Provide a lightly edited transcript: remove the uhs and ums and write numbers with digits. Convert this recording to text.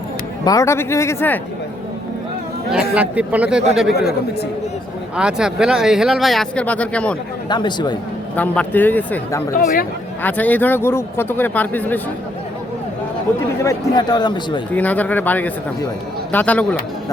12টা বিক্রি হয়ে গেছে। 1,53,000-তে দুইটা বিক্রি হলো। আচ্ছা, হেলাল ভাই, আজকের বাজার কেমন? দাম বেশি ভাই। দাম বাড়তি হয়ে গেছে? দাম বেশি। আচ্ছা, এই ধরনের গরু কত করে পার পিস বেশি? প্রতি পিসে ভাই 3000 টাকার দাম বেশি ভাই। 3000 করে বাড়ে গেছে দাম। জি ভাই। দাঁতালোগুলা?